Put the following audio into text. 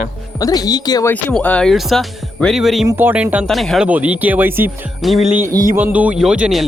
ಅಂದರೆ eKYC it's a very very important ಅಂತಲೇ ಹೇಳ್ಬೋದು. eKYC ನೀವಿಲ್ಲಿ ಈ ಒಂದು ಯೋಜನೆಯಲ್ಲಿ.